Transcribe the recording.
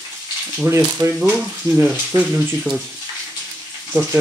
В лес пойду. Не знаю, стоит ли учитывать то, что я